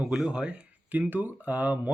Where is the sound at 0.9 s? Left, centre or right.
Right.